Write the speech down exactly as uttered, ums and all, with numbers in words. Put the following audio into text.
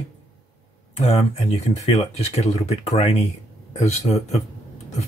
Um, and you can feel it just get a little bit grainy as the, the, the